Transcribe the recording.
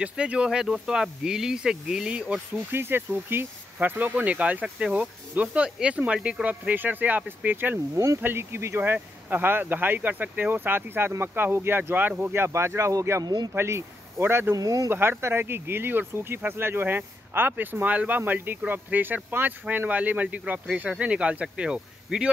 जिससे जो है दोस्तों आप गीली से गीली और सूखी से सूखी फसलों को निकाल सकते हो। दोस्तों इस मल्टीक्रॉप थ्रेशर से आप स्पेशल मूंगफली की भी जो है गहाई कर सकते हो। साथ ही साथ मक्का हो गया, ज्वार हो गया, बाजरा हो गया, मूंगफली, उड़द, मूंग, हर तरह की गीली और सूखी फसलें जो हैं आप इस Malwa multi crop thresher 5 fan वाले multi crop thresher से निकाल सकते हो। वीडियो।